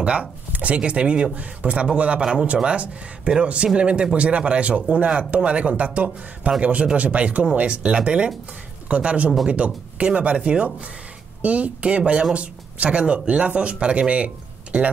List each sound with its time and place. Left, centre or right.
0.0 s speech: right